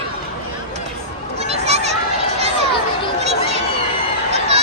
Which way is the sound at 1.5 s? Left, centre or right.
Centre.